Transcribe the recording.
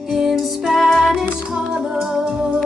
In Spanish Harlem.